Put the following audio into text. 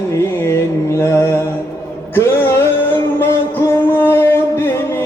Elinle kırma kulu.